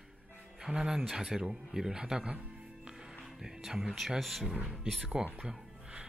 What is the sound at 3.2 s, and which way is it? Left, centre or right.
A man's voice, centre.